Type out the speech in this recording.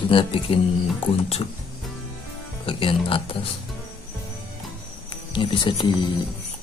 Kita bikin kuncup bagian atas. Ini bisa di.